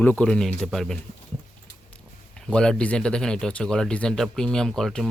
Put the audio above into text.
করে নিয়ে নিতে পারবেন। গলার ডিজাইনটা দেখেন, এটা হচ্ছে গলার ডিজাইনটা প্রিমিয়াম কোয়ালিটির।